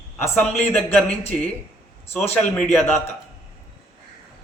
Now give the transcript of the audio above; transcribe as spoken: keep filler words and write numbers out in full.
Assembly దగ్గర నుంచి social media దాకా.